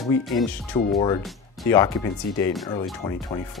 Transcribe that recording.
We inch toward the occupancy date in early 2024.